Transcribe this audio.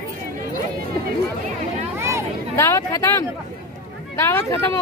दावत खत्म, दावत खत्म।